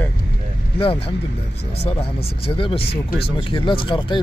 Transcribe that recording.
لا الحمد لله، بصراحة أنا سقت هذا باش السكوس ما كاين لا تقرقيب.